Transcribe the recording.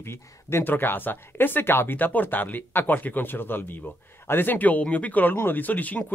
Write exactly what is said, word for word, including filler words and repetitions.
Dentro casa e, se capita, portarli a qualche concerto dal vivo. Ad esempio, un mio piccolo alunno di soli cinque